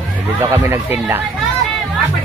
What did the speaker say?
Dito kami nagtinda.